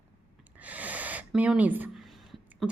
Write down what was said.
Mayonnaise.